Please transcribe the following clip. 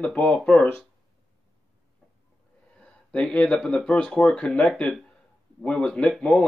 The ball first. They end up in the first quarter connected when it was Nick Mullens.